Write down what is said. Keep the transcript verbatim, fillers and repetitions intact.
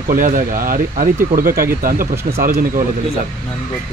ಕೊಲೆಯಾದಾಗ ಆ ರೀ- ಆ ರೀತಿ ಕೊಡಬೇಕಾಗಿತ್ತಾ ಅಂತ ಪ್ರಶ್ನೆ ಸಾರ್ವಜನಿಕ ವಲಯದಲ್ಲಿ ಸರ್. ನನ್ಗೆ.